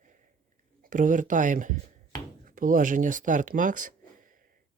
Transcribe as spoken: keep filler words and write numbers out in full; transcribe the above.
Провертаємо в положення Start Max.